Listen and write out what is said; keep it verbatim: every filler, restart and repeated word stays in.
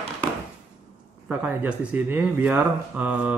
Kita akan adjust di sini biar uh,